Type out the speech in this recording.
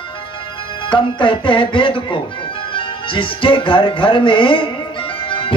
कम कहते हैं वेद को, जिसके घर घर में।